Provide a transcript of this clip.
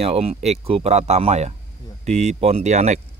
Om Ego Pratama ya, di Pontianak.